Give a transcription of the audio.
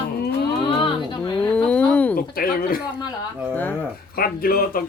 อ๋อไม่ต้อง ตกใจ เขาจำลองมาเหรอ เออ 1,000 กิโลตก